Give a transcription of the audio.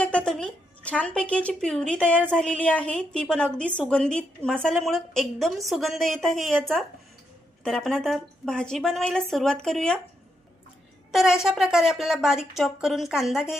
शकता तुम्ही, छानपैकी याची प्युरी तयार झालेली आहे, ती पण अगदी सुगंधित मसाल्यामुळे एकदम सुगंध येत आहे याचा. तर आपण आता भाजी बनवायला सुरुवात करूया. तर अशा प्रकारे आपल्याला बारीक चॉप करून कांदा घ्यायचा.